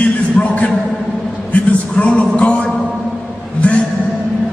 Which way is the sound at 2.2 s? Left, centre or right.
Left.